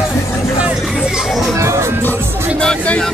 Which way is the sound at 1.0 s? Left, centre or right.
Centre.